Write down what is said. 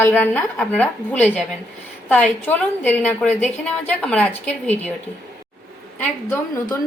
রান্না আপনারা ভুলে যাবেন। তাই চলুন দেরি না করে দেখে নেওয়া যাক আমার আজকের ভিডিওটি। একদম নতুন।